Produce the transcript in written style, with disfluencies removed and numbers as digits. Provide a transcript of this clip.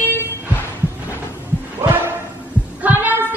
What? Come downstairs.